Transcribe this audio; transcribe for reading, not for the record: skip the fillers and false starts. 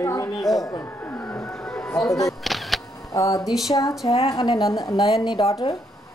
દિશા છે અને નયનની ડોટર.